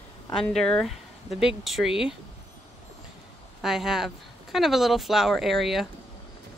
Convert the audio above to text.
Under the big tree, I have kind of a little flower area.